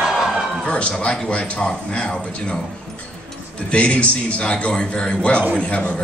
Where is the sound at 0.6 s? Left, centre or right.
Left.